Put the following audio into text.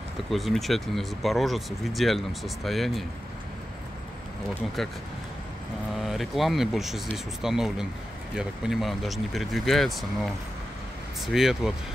Такой замечательный запорожец в идеальном состоянии. Вот он как рекламный больше здесь установлен. Я так понимаю, он даже не передвигается, но цвет вот.